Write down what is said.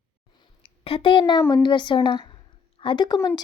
ಕಥೆಯನ್ನು ಮುಂದುವರಿಸೋಣ. ಅದಕ್ಕೂ ಮುಂಚೆ.